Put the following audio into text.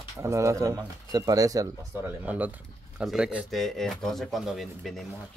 A la Pastor alemán. Se parece al pastor alemán. Al otro, al Sí, Rex. Entonces cuando venimos aquí.